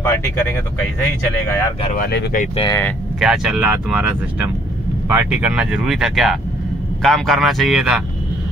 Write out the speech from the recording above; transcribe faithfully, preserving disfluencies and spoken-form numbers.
Party करेंगे तो कैसे ही चलेगा यार। घर वाले भी कहते हैं क्या चल रहा तुम्हारा सिस्टम, पार्टी करना जरूरी था क्या, काम करना चाहिए था।